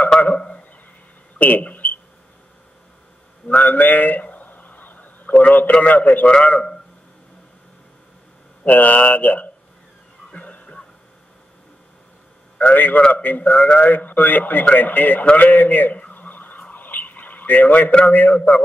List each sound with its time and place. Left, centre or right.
1.4 s speech: left
3.4 s a sound: left
5.7 s a man's voice: left
8.6 s speech: left
10.3 s music: left
12.5 s a man's voice: left
16.1 s a sound: left
18.0 s a man's voice: left